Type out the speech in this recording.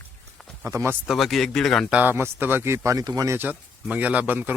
आता मस्त बाकी 1-1.5 घंटा मस्त बाकी पाणी तुम्हाला याच्यात, मग याला बंद करून.